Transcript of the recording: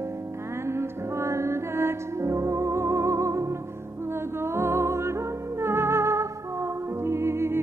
And culled at noon the golden daffodil.